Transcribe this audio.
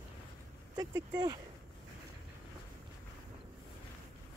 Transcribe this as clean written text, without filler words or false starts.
짹짹짹.